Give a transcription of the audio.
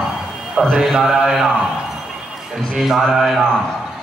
Sreenarayana, Lakshmi Narayana.